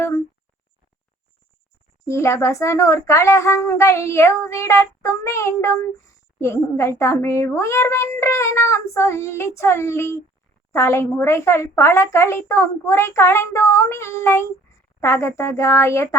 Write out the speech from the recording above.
இலவசனோர் கழகங்கள் எவ்விடத்தும் வேண்டும். எங்கள் தமிழ் உயர்வென்று நாம் சொல்லி சொல்லி தலைமுறைகள் பல கழித்தோம், குறை களைந்தோம் இல்லை. தகதகாய.